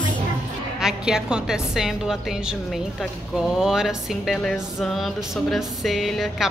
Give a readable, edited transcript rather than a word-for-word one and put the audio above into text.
Aqui acontecendo o atendimento agora, se embelezando, sobrancelha,